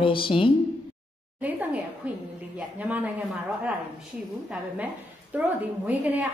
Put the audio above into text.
ရှင် ။လေးတငယ်အခွင့်အရေးလေးရက်မြန်မာနိုင်ငံမှာတော့အဲ့ဒါတွေမရှိဘူး။ဒါပေမဲ့သူတို့ဒီမွေးကလေး။